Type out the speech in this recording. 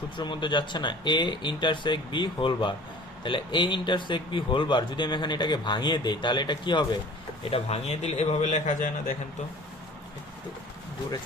সূত্রের মধ্যে যাচ্ছে না, A intersect B whole bar। তাহলে A intersect B whole bar যদি আমি এখানে এটাকে ভাঙিয়ে দেই, তাহলে এটা কি হবে? এটা ভাঙিয়ে দিলে এভাবে লেখা যায় না? দেখেন তো, একটু দূরে।